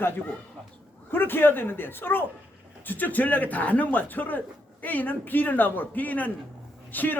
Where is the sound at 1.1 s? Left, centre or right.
Left.